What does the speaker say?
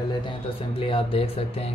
लेते हैं। तो सिंपली आप देख सकते हैं।